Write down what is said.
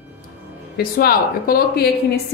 Pessoal, eu coloquei aqui nesse